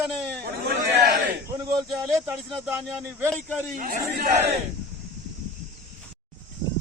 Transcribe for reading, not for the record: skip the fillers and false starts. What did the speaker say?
కొనుగోలు చేయాలి. తడిసిన ధాన్యాన్ని వైఖరి.